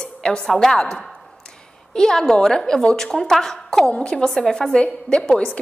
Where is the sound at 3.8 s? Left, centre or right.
Left.